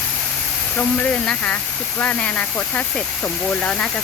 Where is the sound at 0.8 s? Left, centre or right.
Centre.